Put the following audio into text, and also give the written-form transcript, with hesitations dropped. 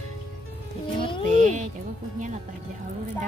Ces peb muab tev cov kub kub hnyiab no tawm ces hauv lub dawb.